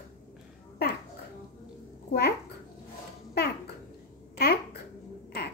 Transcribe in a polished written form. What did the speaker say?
Pack, quack, pack, ack, ack.